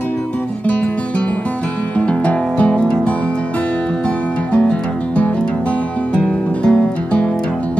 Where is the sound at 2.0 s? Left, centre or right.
Left.